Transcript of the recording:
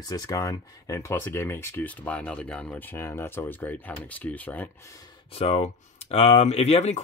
This gun, and plus it gave me an excuse to buy another gun, which, and that's always great to have an excuse, right? So if you have any